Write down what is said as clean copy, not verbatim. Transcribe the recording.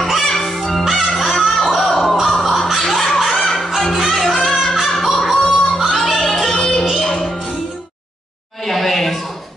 Varias veces.